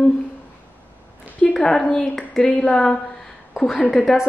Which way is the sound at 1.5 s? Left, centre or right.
Centre.